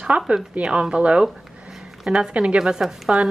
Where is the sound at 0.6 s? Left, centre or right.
Centre.